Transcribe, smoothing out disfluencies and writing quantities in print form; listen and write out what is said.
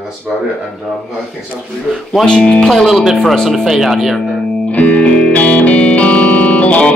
That's about it, and I think it sounds pretty good. Why don't you play a little bit for us on the fade out here?